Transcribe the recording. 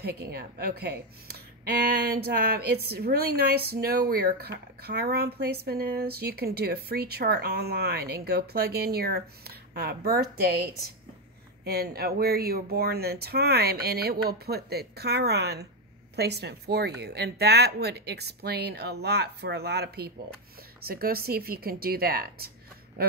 Picking up. Okay. And it's really nice to know where your Chiron placement is. You can do a free chart online and go plug in your birth date and where you were born and the time, and it will put the Chiron placement for you. And that would explain a lot for a lot of people. So go see if you can do that.